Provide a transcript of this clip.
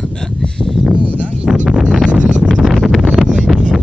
ஓ, நாங்கள் உடுப்பு.